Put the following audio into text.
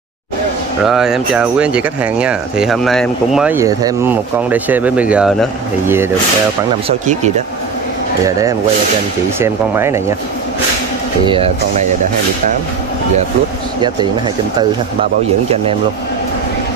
Rồi em chào quý anh chị khách hàng nha. Thì hôm nay em cũng mới về thêm một con DC70G nữa, thì về được khoảng 5-6 chiếc gì đó. Giờ để em quay cho anh chị xem con máy này nha. Thì con này là đời 28 G Plus, giá tiền nó 240 ha, bao bảo dưỡng cho anh em luôn.